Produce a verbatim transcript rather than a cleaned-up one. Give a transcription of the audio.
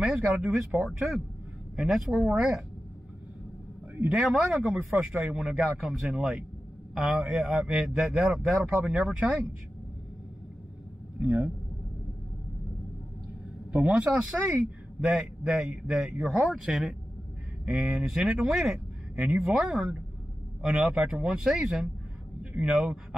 Man's gotta do his part too. And that's where we're at. You're damn right I'm gonna be frustrated when a guy comes in late. Uh, I, I, that, that'll, that'll probably never change. You know. But once I see that, that, that your heart's in it, and it's in it to win it, and you've learned enough after one season, you know,